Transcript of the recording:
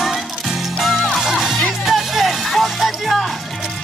いつだって僕たちは。